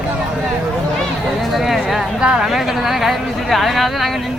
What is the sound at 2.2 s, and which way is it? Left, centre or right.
Speech, centre.